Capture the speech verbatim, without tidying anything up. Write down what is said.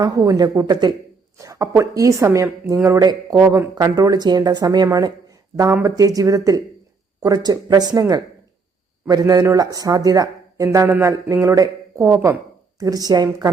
രാഹുവിന്റെ കൂട്ടത്തിൽ. അപ്പോൾ ഈ സമയം നിങ്ങളുടെ കോപം കൺട്രോൾ ചെയ്യേണ്ട സമയമാണ്. ദാമ്പത്യ ജീവിതത്തിൽ കുറച്ച് പ്രശ്നങ്ങൾ വരുന്നതിനുള്ള സാധ്യത എന്താണെന്നാൽ നിങ്ങളുടെ കോപം തീർച്ചയായും.